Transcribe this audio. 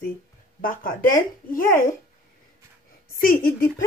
The back out. Then here, see, it depends.